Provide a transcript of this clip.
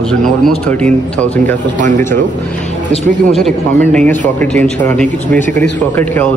Almost 13,000 के आसपास मान के चलो, इसमें कि मुझे रिक्वायरमेंट नहीं है स्प्रॉकेट चेंज कराने की। बेसिकली स्प्रॉकेट क्या होता